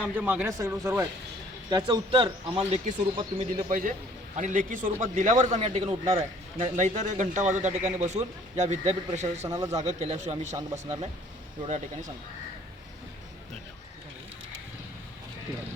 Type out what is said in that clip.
आमच्या मागण्या सर्व सर्व आहेत, त्याचं उत्तर आम्हाला लेखी स्वरूपात तुम्ही दिलं पाहिजे आणि लेखी स्वरूपात दिल्यावरच आम्ही या ठिकाणी उठणार आहे. नाहीतर घंटा वाजवत त्या ठिकाणी बसून या विद्यापीठ प्रशासनाला जागा केल्याशिवाय आम्ही शांत बसणार नाही, एवढ्या या ठिकाणी सांगतो. धन्यवाद.